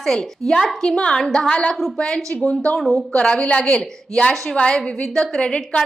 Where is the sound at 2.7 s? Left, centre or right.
Centre.